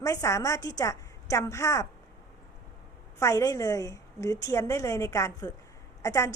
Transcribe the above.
ไม่สามารถที่จะจำภาพ ไฟได้เลย หรือเทียนได้เลยในการฝึก อาจารย์